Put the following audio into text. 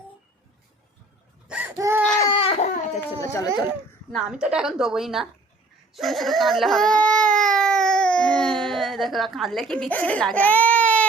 আচ্ছা চলো চলো চলো, না আমি তো এটা এখন দেবোই না, শুধু শুধু কাঁদলে হবে না। দেখো কাঁদলে কি বিচ্ছিরি লাগে।